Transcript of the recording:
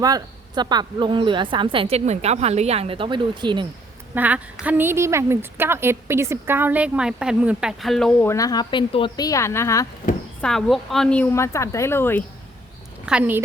ว่าจะปรับลงเหลือ 379,000 หรือยังเดี๋ยวต้องไปดูทีหนึ่งนะคะ คันนี้ D-Max 1.9S ปี 19 เลขไมล์88,000 โลนะคะ เป็นตัวเตี้ยนะคะ สาวก All New มาจัดได้เลย คันนี้